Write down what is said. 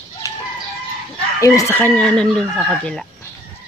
Yung sa kanya nandun sa kabila.